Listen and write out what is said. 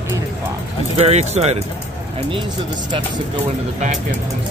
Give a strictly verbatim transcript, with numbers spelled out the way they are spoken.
Eight o'clock. He's very excited. And these are the steps that go into the back entrance.